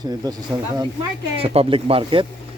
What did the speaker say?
Ito Public market. Sa public market.